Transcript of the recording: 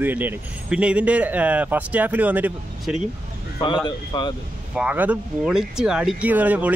തന്നെയാണ്. പിന്നെ ഇതിന്റെ ഫസ്റ്റ് ഹാഫിൽ വന്നിട്ട് ശരിക്കും ഫഹദ് പൊളിച്ച് അടിക്കുക പറഞ്ഞാൽ.